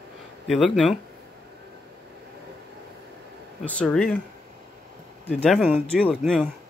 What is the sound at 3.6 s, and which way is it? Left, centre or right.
Mantra, centre.